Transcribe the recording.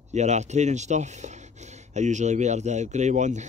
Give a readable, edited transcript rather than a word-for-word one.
Your training stuff, I usually wear the grey one.